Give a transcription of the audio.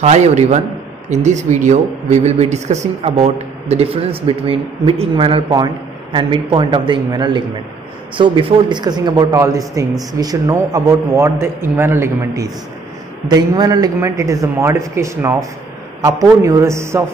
Hi everyone, in this video we will be discussing about the difference between midinguinal point and midpoint of the inguinal ligament. So before discussing about all these things, we should know about what the inguinal ligament is. The inguinal ligament, it is the modification of aponeurosis of